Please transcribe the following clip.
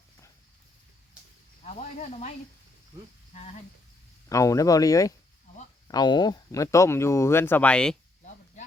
เอาบ่ไอ้เทิดหน่อไม้นี่ หาให้ เอาได้บ่ลีเอ้ย เอาบ่ เอาเมื่อต้มอยู่เฮือนสบาย แล้วมันย